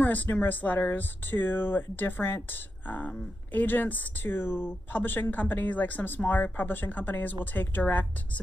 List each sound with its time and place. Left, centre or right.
0.0 s speech: left